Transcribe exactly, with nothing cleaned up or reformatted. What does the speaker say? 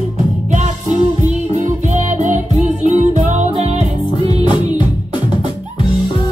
Got to be together 'cause you know that it's free.